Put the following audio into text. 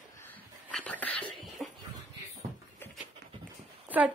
Кстати.